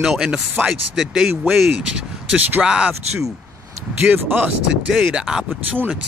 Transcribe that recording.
And the fights that they waged to strive to give us today the opportunity.